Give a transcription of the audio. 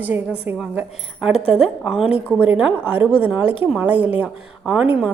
அபிஷேகம் செய்வாங்க. அடுத்தது ஆனி குமரினால் 60 நாளைக்கு மழை இல்லையாம். ஆனி.